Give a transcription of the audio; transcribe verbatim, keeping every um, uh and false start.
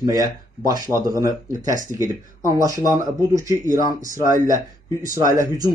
Etməyə başladığını təsdiq edib. Anlaşılan budur ki, İran İsraillə İsrailə hücum.